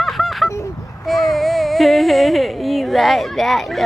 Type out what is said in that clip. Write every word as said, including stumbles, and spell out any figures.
You like that?